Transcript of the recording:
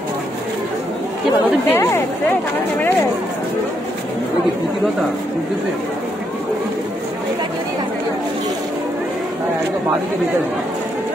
के भएको? देख, আমার ক্যামেরা। দেখি প্রীতিলতা, সূর্য সেন। হ্যাঁ, একদম বাঁদিকে নেতাজি।